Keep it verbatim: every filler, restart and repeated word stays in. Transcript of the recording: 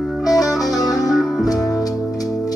(no speech)